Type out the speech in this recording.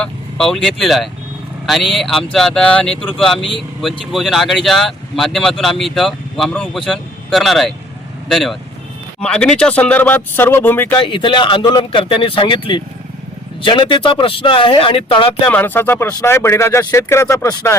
पाऊल घेतलेलं आहे आणि आमचं आता नेतृत्व आम्ही वंचित बहुजन आघाडीच्या माध्यमातून आम्ही इथं आमरण उपोषण करणार आहे. धन्यवाद. मागणीच्या संदर्भात सर्व भूमिका इथल्या आंदोलनकर्त्यांनी सांगितली. जनतेचा प्रश्न आहे आणि तळातल्या माणसाचा प्रश्न आहे, बळीराजा शेतकऱ्याचा प्रश्न आहे.